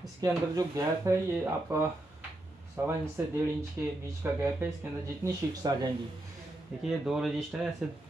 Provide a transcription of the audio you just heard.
इसके अंदर जो गैप है ये आपका 1.25 इंच से 1.5 इंच के बीच का गैप है। इसके अंदर जितनी शीट्स आ जाएंगी, देखिए ये दो रजिस्टर है, ऐसे।